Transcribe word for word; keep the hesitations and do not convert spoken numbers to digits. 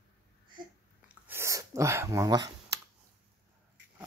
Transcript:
À, ngon quá.